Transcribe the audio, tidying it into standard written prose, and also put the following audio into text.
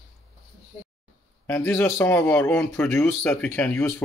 And these are some of our own produce that we can use for